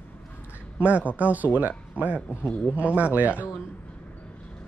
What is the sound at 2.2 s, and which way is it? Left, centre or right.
Speech, left.